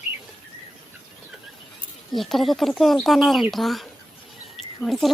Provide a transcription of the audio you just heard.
ఎక్కడికెక్కడికో వెళ్తున్నారంట్రా. ఉడతలు.